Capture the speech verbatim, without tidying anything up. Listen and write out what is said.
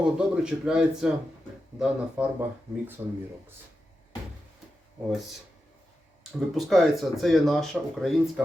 Добре чіпляється дана фарба Mixon Mirox. Ось. Випускається, це є наша українська.